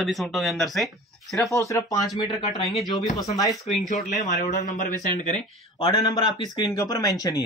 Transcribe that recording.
सभी सूटों के अंदर से सिर्फ और सिर्फ 5 मीटर कट रहेंगे। जो भी पसंद आए स्क्रीनशॉट लें, हमारे ऑर्डर नंबर पे सेंड करें। ऑर्डर नंबर आपकी स्क्रीन के ऊपर मेंशन ही है।